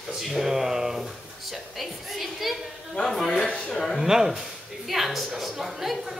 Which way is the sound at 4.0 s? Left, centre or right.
Centre.